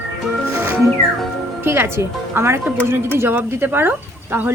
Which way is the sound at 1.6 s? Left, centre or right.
Right.